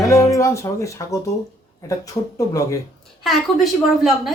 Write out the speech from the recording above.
Hello everyone, সবাইকে স্বাগত একটা ছোট্ট ব্লগে। হ্যাঁ, খুব বেশি বড় ব্লগ নয়।